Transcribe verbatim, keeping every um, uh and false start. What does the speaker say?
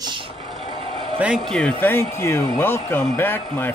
Thank you, thank you. Welcome back, my